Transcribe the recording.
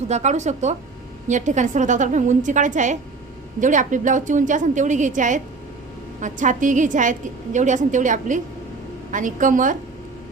सुद्धा काढू शकतो. या ठिकाणी सर्वात अगोदर आपल्याला उंची काढायची आहे. जेवढी आपली ब्लाऊजची उंची असेल तेवढी घ्यायची आहेत, छाती घ्यायची आहेत जेवढी असेल तेवढी आपली, आणि कमर.